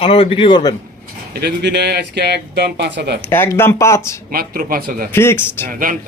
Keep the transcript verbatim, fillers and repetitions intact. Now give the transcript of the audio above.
আনোয়ার ভাই বিক্রি করবেন? এটা যদি নেয় আজকে একদম পাঁচ হাজার। একদম পাঁচ? মাত্র পাঁচ হাজার। ফিক্সড। হ্যাঁ, যান।